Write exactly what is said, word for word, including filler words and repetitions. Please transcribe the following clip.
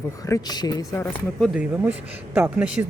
Речей. Зараз ми подивимось. Так, на шістдесят.